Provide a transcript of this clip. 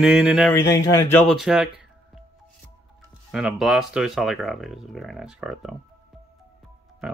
In and everything, trying to double check. And a Blastoise holographic is a very nice card though. I